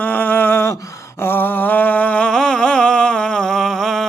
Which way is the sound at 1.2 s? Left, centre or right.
Left.